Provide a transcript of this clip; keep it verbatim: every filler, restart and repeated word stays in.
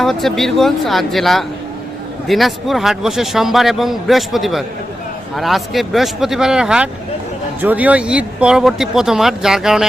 হচ্ছে বীরগঞ্জ আর জেলা দিনাজপুর। হাট বসে সোমবার এবং বৃহস্পতিবার। আর আজকে বৃহস্পতিবারের হাট, যদিও ঈদ পরবর্তী প্রথম হাট, যার কারণে।